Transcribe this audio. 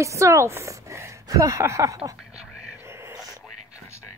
Myself.